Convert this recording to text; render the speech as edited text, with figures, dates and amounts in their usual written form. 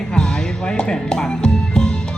ขายไว้แบ่งปัน